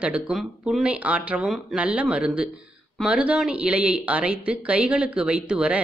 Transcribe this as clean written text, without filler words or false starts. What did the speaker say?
தடுக்கும், புண்ணை ஆற்றவும் நல்ல மருந்து. மருதாணி இலையை அரைத்து கைகளுக்கு வைத்து வர.